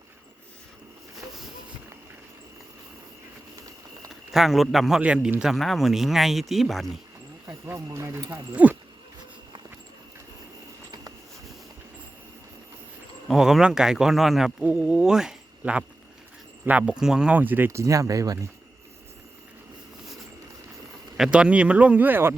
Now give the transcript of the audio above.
ทางรถดำเฮาเลียนดินซ้ำนะมื้อนี้ไงติบาดนี้ ใครตัวมันไม่ดินทรายเบิด ออกกำลังกายก่อนนอนครับ โอ้ย ลาบบักม่วงเฮาสิได้กินยามใดบัดนี้ แต่ตอนนี้มันลงอยู่ไอ้ออด